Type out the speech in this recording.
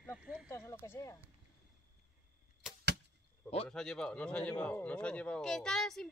Los puntos o lo que sea. Porque no se ha llevado, no se ha llevado, no se ha llevado. Que está sin.